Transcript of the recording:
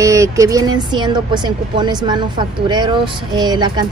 Que vienen siendo pues en cupones manufactureros, la cantidad.